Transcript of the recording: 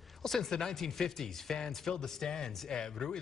Well, since the 1950s, fans filled the stands at Ruy.